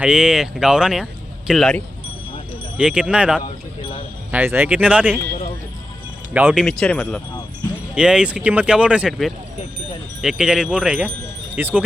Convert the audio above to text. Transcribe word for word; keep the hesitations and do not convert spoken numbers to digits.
ये गावरान है खिल्लारी. ये कितना है दांत? ऐसा है. कितने दांत है? गावठी मिक्सचर है मतलब. ये इसकी कीमत क्या बोल रहे हैं सेठ फिर? एक के चालीस बोल रहे हैं क्या इसको?